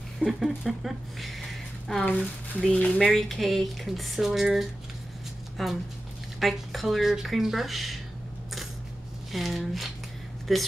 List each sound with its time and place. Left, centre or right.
0.2 s speech: centre
2.6 s speech: centre
3.0 s speech: centre
9.3 s speech: centre